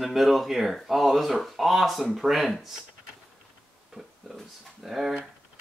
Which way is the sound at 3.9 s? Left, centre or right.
Centre.